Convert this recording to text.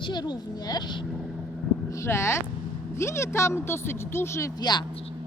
Widzicie również, że wieje tam dosyć duży wiatr.